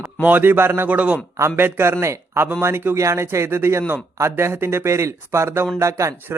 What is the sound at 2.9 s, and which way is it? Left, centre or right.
Speech, right.